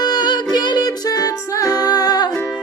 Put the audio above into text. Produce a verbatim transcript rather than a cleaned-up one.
Gelip çatsa.